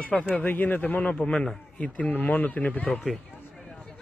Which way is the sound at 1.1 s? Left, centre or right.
Centre.